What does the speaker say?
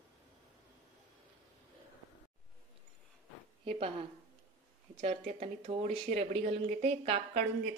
हे पहा, ह्याच्यावरती आता मी थोडीशी रबडी घालून घेते, काप काढून घेतले.